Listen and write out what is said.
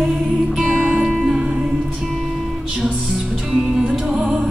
At night, just between the door.